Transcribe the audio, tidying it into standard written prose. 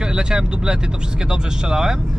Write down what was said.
Leciałem dublety, to wszystkie dobrze strzelałem.